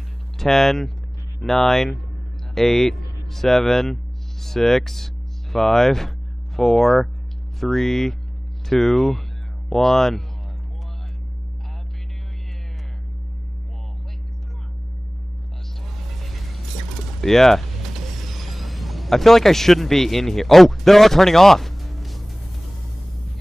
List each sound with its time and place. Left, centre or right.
0.4 s speech: centre
16.0 s vehicle: centre
17.2 s speech: centre